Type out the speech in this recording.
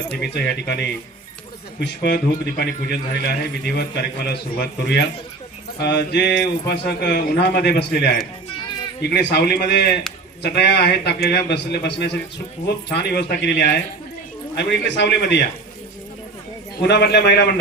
प्रतिमेचं या ठिकाणी पुष्प धूप दीपाने पूजन झालेलं आहे. विधिवत कार्यक्रमाला सुरुवात करूया. जे उपासक उन्हामध्ये बसलेले आहेत, इकडे सावलीमध्ये चटया आहेत टाकलेल्या, बसण्यासाठी खूप छान व्यवस्था केलेली आहे. आणि इकडे सावलीमध्ये या उन्हामधल्या महिला मंडळ.